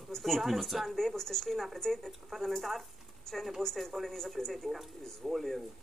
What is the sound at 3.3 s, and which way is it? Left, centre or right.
Speech, centre.